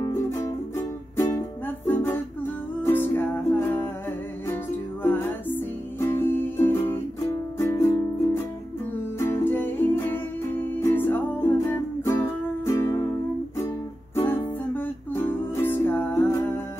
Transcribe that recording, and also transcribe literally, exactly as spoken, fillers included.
Nothing but blue skies do I see. Blue days, all of them gone. Nothing but blue skies.